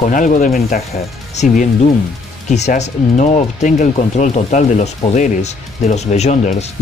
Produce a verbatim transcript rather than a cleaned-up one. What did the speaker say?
Con algo de ventaja. Si bien Doom quizás no obtenga el control total de los poderes de los Beyonders.